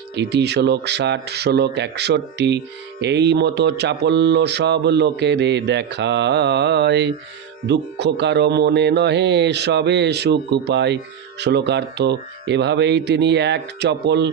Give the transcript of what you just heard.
ইতি শ্লোক 60, শ্লোক 61। এই মতো চাপল্য সব লোকেরে দেখায়, দুঃখ কারো মনে নহে সবে সুখ পায়। শ্লোকার্থ, এভাবেই তিনি এক চপল।